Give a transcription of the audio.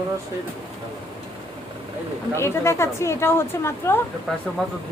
আমি এটা দেখাচ্ছি, এটাও হচ্ছে মাত্র প্রাইস মাত্র।